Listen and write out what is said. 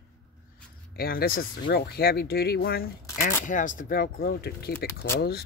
And this is a real heavy duty one, and it has the Velcro to keep it closed.